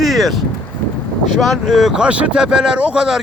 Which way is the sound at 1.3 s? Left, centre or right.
Centre.